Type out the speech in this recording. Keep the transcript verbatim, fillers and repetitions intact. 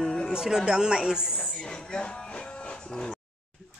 Isunod ang mais.